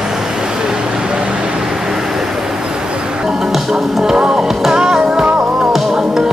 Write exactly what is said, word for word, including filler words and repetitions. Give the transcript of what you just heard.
All night long.